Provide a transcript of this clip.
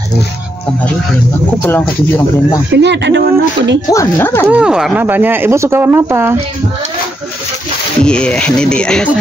Pekanbaru, Palembang. Kok pulang ke tujuh orang Palembang. Ini ada warna apa nih? Warna banyak. Oh, warna banyak. Ibu suka warna apa? Iya, ini dia.